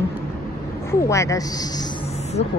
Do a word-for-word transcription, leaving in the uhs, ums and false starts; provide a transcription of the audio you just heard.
户外的石。